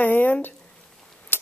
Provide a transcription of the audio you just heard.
Hand.